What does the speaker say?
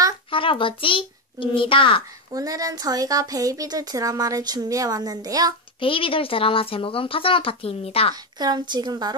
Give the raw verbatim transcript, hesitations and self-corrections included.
할아버지입니다. 오늘은 저희가 베이비돌 드라마를 준비해 왔는데요. 베이비돌 드라마 제목은 파자마 파티입니다. 그럼 지금 바로